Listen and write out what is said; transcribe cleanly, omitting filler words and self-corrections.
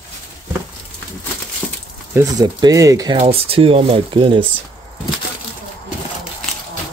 This is a big house too. Oh my goodness.